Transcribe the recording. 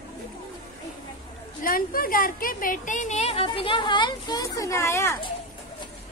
लोनपो घर के बेटे ने अपना हाल को सुनाया।